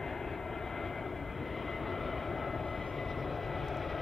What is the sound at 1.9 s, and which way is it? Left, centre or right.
Vehicle, centre.